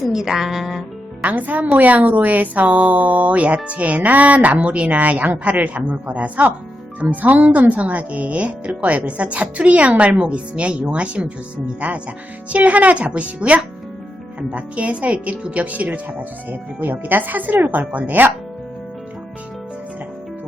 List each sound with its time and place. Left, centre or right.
0.0 s speech: centre
1.2 s speech: right